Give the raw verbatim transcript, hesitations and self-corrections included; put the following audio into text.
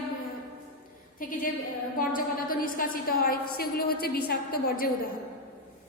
থেকে যে বর্জ্য পদার্থ নিষ্কাশিত হয়, সেগুলো হচ্ছে বিষাক্ত বর্জ্যের উদাহরণ।